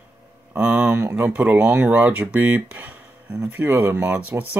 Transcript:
I'm going to put a long Roger beep and a few other mods. Well,